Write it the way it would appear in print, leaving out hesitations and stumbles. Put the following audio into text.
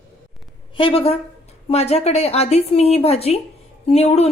हे बघा, माझ्याकडे आधीच मी ही भाजी निवडून.